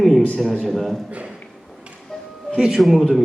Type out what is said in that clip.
Miyim sen acaba? Hiç umudum.